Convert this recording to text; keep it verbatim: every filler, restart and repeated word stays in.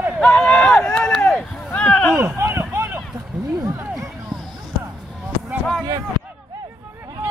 ¡Dale, dale! Estás jodido.